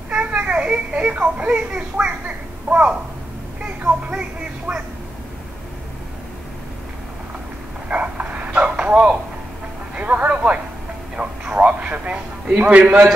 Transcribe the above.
This nigga, he completely switched it, bro. He completely switched. Bro, you ever heard of, like, you know, drop shipping? He pretty much